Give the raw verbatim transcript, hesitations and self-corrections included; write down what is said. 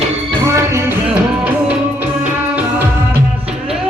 મારી જહો.